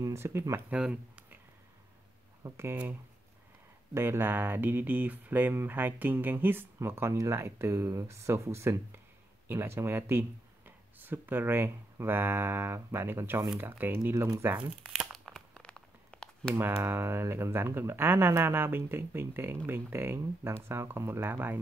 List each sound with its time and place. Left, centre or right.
0.0 s speech: right
0.7 s speech: centre
2.5 s speech: right
3.9 s speech: right
14.8 s crumpling: centre
15.1 s a sound: centre
16.5 s speech: right